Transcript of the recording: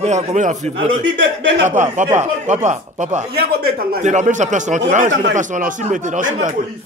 Kobenga flic. Nalobi benga. Papa, papa, papa, papa. Ye kobeta ngai. Te, nabebisa place na te, na respecte place na osimba te, naosimba te.